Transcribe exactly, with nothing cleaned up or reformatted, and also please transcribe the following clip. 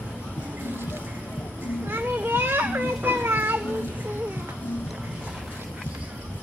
আমি বের হতে পারছি না।